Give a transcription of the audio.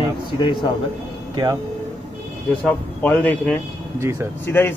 सीधा हिसाब है। क्या? जैसा आप ऑयल देख रहे हैं। जी सर। सीधा।